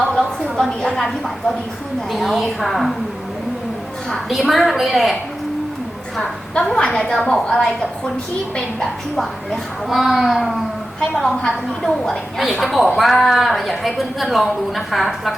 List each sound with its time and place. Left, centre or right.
0.6 s a woman's voice: centre
2.1 s a woman's voice: centre
4.3 s a woman's voice: centre
6.7 s a woman's voice: centre
9.1 s a woman's voice: centre